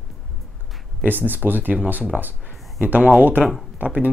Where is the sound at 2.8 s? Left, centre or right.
Right.